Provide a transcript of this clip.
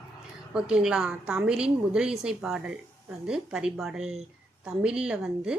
ஓகேங்களா? தமிழின் முதல் இசை பாடல் வந்து பரிபாடல். தமிழில் வந்து.